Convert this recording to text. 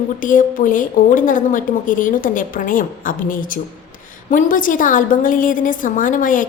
പെൺകുട്ടിയെ പോലെ ഓടി നടന്നും മറ്റുമൊക്കെ രേണു തന്റെ പ്രണയം അഭിനയിച്ചു. മുൻപ് ചെയ്ത ആൽബങ്ങളിലേതിന് സമാനമായ